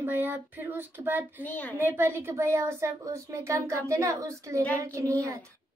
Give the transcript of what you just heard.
भैया, फिर उसके बाद नहीं आया। नेपाली के भैया वो सब उसमें काम करते ना, उसके लिए डर के नहीं आते।